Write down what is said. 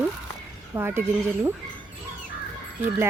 వాటి గింజలు. ఈ బ్లాక్.